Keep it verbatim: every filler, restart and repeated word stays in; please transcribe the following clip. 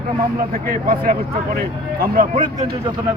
মামলা থেকে পাঁচই আগস্টের পরে আমরা ফরিদগঞ্জে যত।